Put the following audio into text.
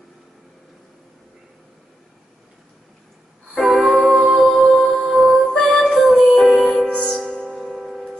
Oh, when the leaves.